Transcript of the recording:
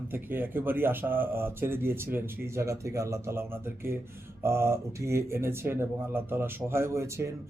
থেকে একেবারেই আশা ছেড়ে দিয়েছিলেন, সেই জায়গা থেকে আল্লাহ তাআলা ওনাদেরকে উঠিয়ে এনেছেন এবং আল্লাহ তাআলা সহায় হয়েছেন।